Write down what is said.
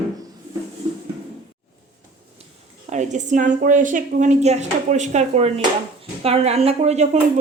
আর এই যে স্নান করে এসে একটুখানি গ্যাসটা পরিষ্কার করে নিলাম, কারণ রান্না করে যখন